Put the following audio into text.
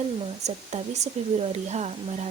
जन्म 27 फेब्रुवारी हा.